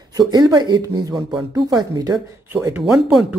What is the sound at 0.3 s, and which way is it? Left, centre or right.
Speech, centre.